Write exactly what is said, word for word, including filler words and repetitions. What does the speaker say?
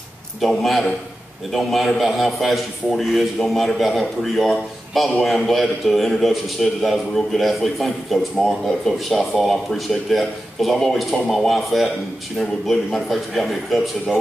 Don't matter. It don't matter about how fast your forty is. It don't matter about how pretty you are. By the way, I'm glad that the introduction said that I was a real good athlete. Thank you, Coach Mark, uh, Coach Southall. I appreciate that because I've always told my wife that, and she never would believe me. Matter of fact, she got me a cup, said the